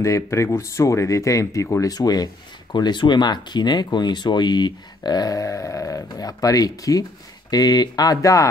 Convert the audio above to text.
Precursore dei tempi con le sue macchine, con i suoi apparecchi, e ha